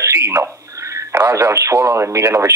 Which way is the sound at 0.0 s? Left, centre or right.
Right.